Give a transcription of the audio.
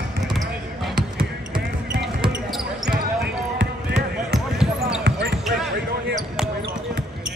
Wait on him. Wait on him.